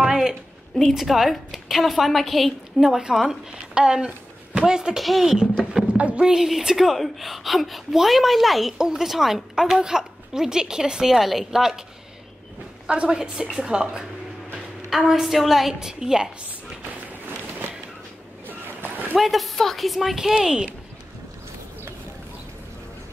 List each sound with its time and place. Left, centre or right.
0.0 s a sound: centre
0.3 s a sound: centre
0.9 s a woman's voice: centre
5.0 s a woman's voice: centre
5.9 s speech: right
6.2 s a woman's voice: centre
12.8 s a woman's voice: right
18.5 s a sound: right
19.1 s a woman's voice: centre